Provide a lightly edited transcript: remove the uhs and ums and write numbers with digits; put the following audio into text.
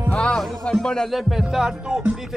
Ah, Luz al empezar, tú dices.